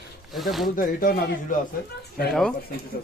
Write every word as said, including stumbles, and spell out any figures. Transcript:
এটা গরুতে এটাও নাভি ঝুলো আছে। এটাও? Percentage।